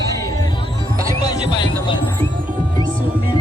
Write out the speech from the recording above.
काय पाहिजे बायांना पण?